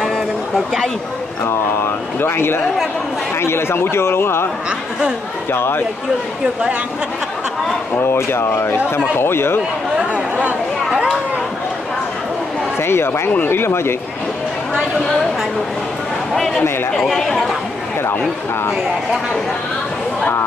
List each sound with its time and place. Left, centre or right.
0.0 s a sound: centre
1.4 s a man's voice: left
5.5 s speech: left
8.0 s speech: left
10.1 s chatter: right
12.7 s a man's voice: left
16.9 s speech: centre